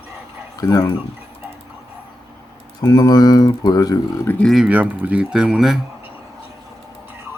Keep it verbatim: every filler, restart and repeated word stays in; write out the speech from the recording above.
그냥 성능을 보여드리기 위한 부분이기 때문에.